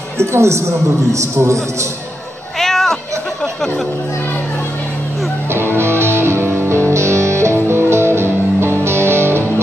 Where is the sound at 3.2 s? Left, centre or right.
Centre.